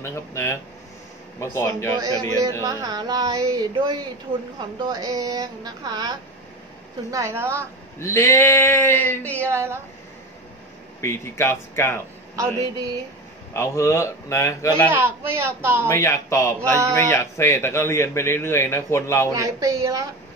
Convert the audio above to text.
นะครับนะ เมื่อก่อน ส่งตัวเอง จะเรียน เรียนมหาลัยด้วยทุนของตัวเองนะคะ ถึงไหนแล้วอะ เล่ ปีอะไรแล้ว ปีที่ 99 เอาดี เอาเฮ้อะนะก็ ๆไม่อยากตอบ ไม่อยากตอบนะไม่อยากเซ่แต่ก็เรียนไปเรื่อยๆนะคนเราเนี่ย หลายปีแล้ว